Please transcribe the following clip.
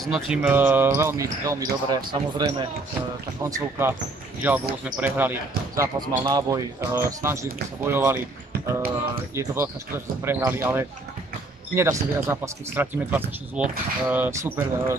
Hodnotím veľmi, veľmi dobre. Samozrejme, tá koncovka, žiaľ Bohu, sme prehrali. Zápas mal náboj, snažili sme sa, bojovali. Je to veľká škoda, že sme prehrali, ale nedá sa vyhrať zápas, keď stratíme 26 lôb. Super.